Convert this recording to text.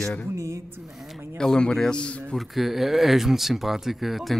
Bonito, né? Manhã Ela merece, porque és muito simpática, tem